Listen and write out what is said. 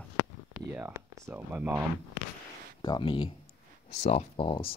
Yeah, so my mom got me softballs.